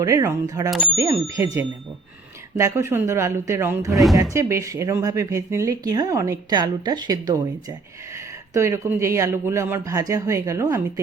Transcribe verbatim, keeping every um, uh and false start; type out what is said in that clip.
করে রং ধরা অবধি আমি ভেজে নেব। দেখো সুন্দর আলুতে রং ধরে গেছে। বেশ এরমভাবে ভেজে নিলে কী হয়, অনেকটা আলুটা সেদ্ধ হয়ে যায়। তো এরকম যেই আলুগুলো আমার ভাজা হয়ে গেল, আমি।